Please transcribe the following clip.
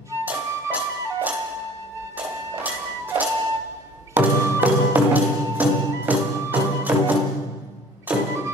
(no speech)